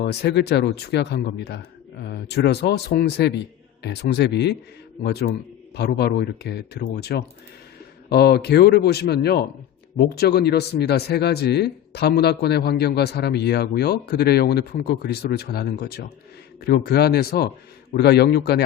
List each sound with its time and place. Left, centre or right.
0.0 s speech: left